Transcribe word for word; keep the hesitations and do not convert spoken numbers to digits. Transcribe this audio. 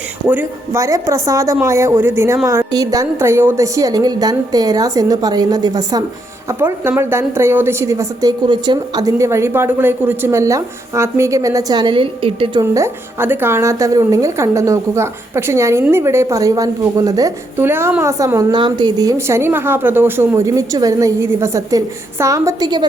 ഒരു വരപ്രസാദമായ ഒരു ദിനമാണ് ഈ ധൻ ത്രയോദശി അല്ലെങ്കിൽ ധൻ തേരാസ് എന്ന് പറയുന്ന ദിവസം. അപ്പോൾ നമ്മൾ ധൻ ത്രയോദശി ദിവസത്തെക്കുറിച്ചും അതിന്റെ വഴിപാടുകളെക്കുറിച്ചുമെല്ലാം ആത്മീകം എന്ന ചാനലിൽ ഇട്ടിട്ടുണ്ട്. അത് കാണാത്തവരുണ്ടെങ്കിൽ കണ്ടു നോക്കുക. പക്ഷെ ഞാൻ ഇന്നിവിടെ പറയുവാൻ പോകുന്നത് തുലാമാസം ഒന്നാം തീയതിയും ശനി മഹാപ്രദോഷവും ഒരുമിച്ച് വരുന്ന ഈ ദിവസത്തിൽ സാമ്പത്തിക.